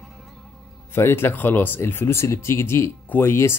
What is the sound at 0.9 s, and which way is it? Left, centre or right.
Speech, left.